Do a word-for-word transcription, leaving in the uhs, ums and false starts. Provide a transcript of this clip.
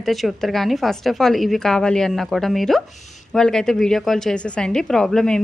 అయితే చూస్తారు. కానీ first of all ఇవి కావాలి అన్నా కూడా మీరు వాళ్ళకైతే వీడియో కాల్ చేసేసండి, ప్రాబ్లం ఏమి.